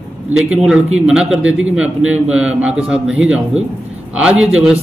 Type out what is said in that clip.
लेकिन वो लड़की मना कर देती कि मैं अपने माँ के साथ नहीं जाऊंगी। आज ये जबरदस्ती।